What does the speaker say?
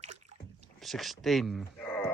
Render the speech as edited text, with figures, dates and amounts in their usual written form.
16.